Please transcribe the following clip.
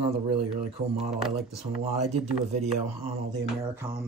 Another really, really cool model. I like this one a lot. I did do a video on all the Americom